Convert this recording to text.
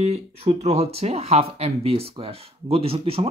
সূত্র হচ্ছে half M V square, গতিশক্তি সমান।